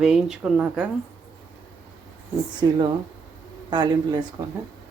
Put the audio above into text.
వేయించుకున్నాక మిక్సీలో తాలింపులు వేసుకొని.